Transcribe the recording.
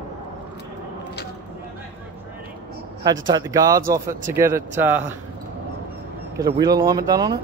Had to take the guards off it to get a wheel alignment done on it.